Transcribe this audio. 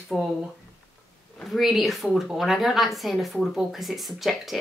Really affordable, and I don't like saying affordable because it's subjective.